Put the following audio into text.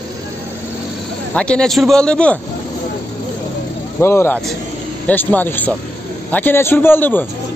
Aka, necha pul bo'ldi bu? Bo'laveradi. Eshitmadik hisob. Aka, necha pul bo'ldi bu?